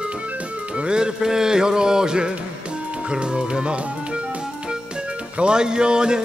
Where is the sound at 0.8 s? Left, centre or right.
Right.